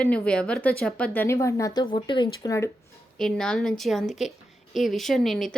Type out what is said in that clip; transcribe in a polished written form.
నువ్వు ఎవరితో చెప్పొద్దని వాడు నాతో ఒట్టు వేయించుకున్నాడు ఇన్నాళ్ళ నుంచి. అందుకే ఈ విషయం నేను నీతో.